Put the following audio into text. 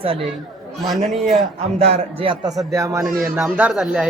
साली माननीय आमदार जे आता सध्या माननीय नामदार झाले आहेत.